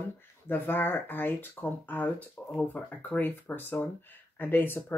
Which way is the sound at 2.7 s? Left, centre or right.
Left.